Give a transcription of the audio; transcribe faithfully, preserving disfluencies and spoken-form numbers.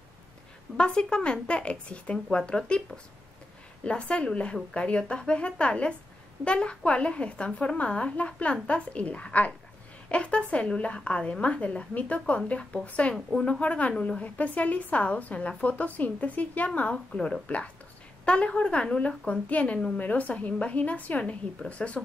Básicamente existen cuatro tipos. Las células eucariotas vegetales, de las cuales están formadas las plantas y las algas. Estas células, además de las mitocondrias, poseen unos orgánulos especializados en la fotosíntesis llamados cloroplastos. Tales orgánulos contienen numerosas invaginaciones y procesos.